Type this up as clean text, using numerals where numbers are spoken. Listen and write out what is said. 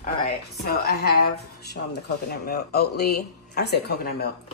All right, so I have, show them the coconut milk, Oatly. I said coconut milk.